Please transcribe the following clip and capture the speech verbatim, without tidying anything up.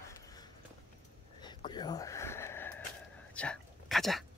있고요. 자, 가자.